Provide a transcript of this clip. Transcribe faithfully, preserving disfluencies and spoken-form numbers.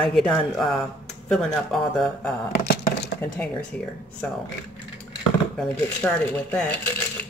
I get done uh, filling up all the uh, containers here. So I'm gonna get started with that.